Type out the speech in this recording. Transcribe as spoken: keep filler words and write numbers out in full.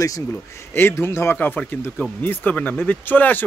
কালেকশনগুলো। এই ধুমধামাকা অফার কিন্তু কেউ মিস করবেন না, মেবি চলে আসুন।